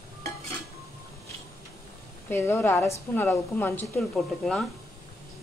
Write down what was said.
இப்போ இதில் ஒரு அரை ஸ்பூன் அளவுக்கு மஞ்சத்தூள் போட்டுக்கலாம்.